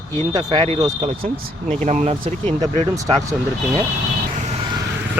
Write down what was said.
இந்த fairy rose collections இன்றைக்கி நம்ம நர்சரிக்கு இந்த ப்ரீடும் ஸ்டாக்ஸ் வந்திருக்குங்க.